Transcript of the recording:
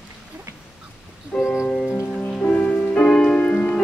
(no speech)